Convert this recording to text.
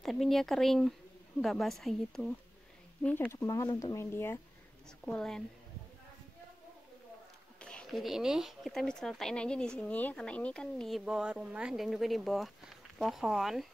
Tapi dia kering, nggak basah gitu. Ini cocok banget untuk media sukulen. Oke, jadi ini kita bisa letakin aja di sini karena ini kan di bawah rumah dan juga di bawah pohon.